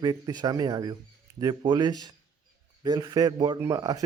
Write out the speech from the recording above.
વ્યક્તિ સામે આવ્યો, જે પોલીસ વેલફેર બોર્ડમાં.